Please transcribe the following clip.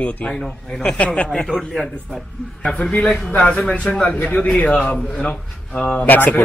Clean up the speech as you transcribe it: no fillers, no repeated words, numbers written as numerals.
होती है। I know, I know, I totally understand. फिर भी like as I mentioned, I'll get you the back support.